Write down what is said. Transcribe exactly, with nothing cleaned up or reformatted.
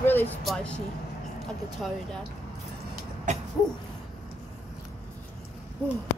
Really spicy. I can tell you that. Ooh. Ooh.